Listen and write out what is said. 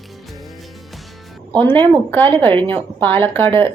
1:45 കഴിഞ്ഞു പാലക്കാട്.